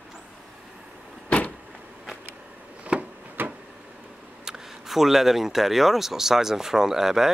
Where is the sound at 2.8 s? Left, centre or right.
Right.